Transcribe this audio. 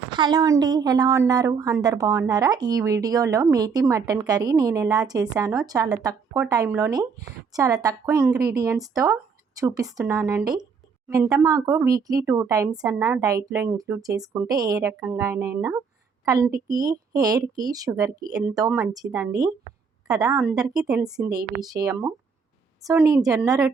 Hello అండి, ఎలా ఉన్నారు? అందరు బాగున్నారా? ఈ వీడియోలో మేతి మటన్ కర్రీ నేను ఎలా చేశానో చాలా తక్కువ టైంలోనే చాలా తక్కువ ఇంగ్రీడియంట్స్తో చూపిస్తున్నానండి. మెంతమాకు వీక్లీ 2 టైమ్స్ అన్న డైట్లో ఇంక్లూడ్ చేసుకుంటే ఏ రకంగానైనా కంటికి, హెయిర్కి, షుగర్కి ఎంతో మంచిదండి కదా, అందరికీ తెలిసిందే ఈ విషయము. సో నేను జొన్న రొట్టె.